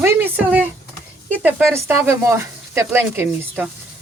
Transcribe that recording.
Вимісили і тепер ставимо в тепленьке місто.